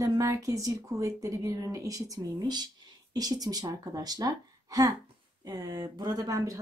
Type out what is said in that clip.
Merkezcil kuvvetleri birbirine eşit miymiş? Eşitmiş arkadaşlar. Burada ben bir